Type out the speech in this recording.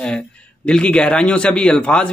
दिल की गहराइयों से अभी अल्फाज।